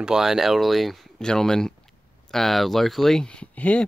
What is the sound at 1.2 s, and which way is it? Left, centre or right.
Speech, centre.